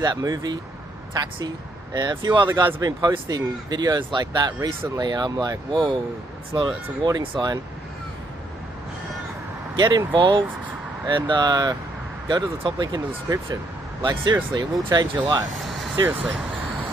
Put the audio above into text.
That movie, Taxi? And a few other guys have been posting videos like that recently, and I'm like, whoa, it's a warning sign. Get involved and go to the top link in the description. Like, seriously, it will change your life. Seriously.